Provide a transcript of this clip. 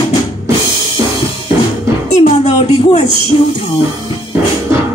伊嘛落伫我的手头。